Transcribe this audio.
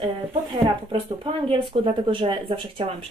Pottera po prostu po angielsku, dlatego że zawsze chciałam.